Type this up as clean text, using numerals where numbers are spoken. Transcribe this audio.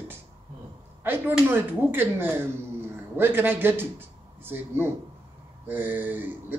I don't know it. Where can I get it? He said, no. Let